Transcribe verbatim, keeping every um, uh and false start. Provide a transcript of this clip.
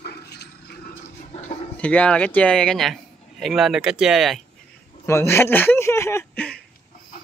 Thì ra là cái chê cả nhà, hiện lên được cá chê rồi, mừng hết lắm.